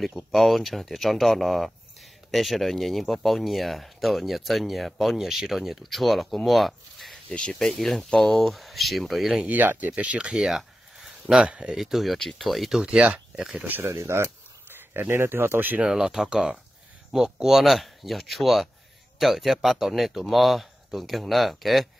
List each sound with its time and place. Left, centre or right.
0.3 s speech: centre
7.2 s speech: left
7.8 s speech: centre
9.5 s speech: right
9.9 s speech: right
10.4 s a sound: centre
11.4 s speech: right
11.8 s speech: centre
12.8 s speech: right
13.9 s speech: right
15.9 s speech: centre